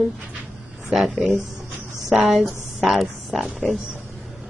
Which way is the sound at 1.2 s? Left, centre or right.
Right.